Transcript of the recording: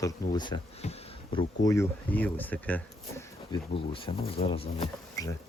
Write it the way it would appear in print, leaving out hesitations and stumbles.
Торкнулися рукою, і ось таке відбулося. Ну, зараз вони вже.